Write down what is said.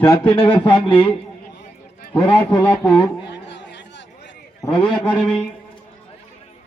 Shantinagar Sangli, Swaraj Solapur, Ravi academy.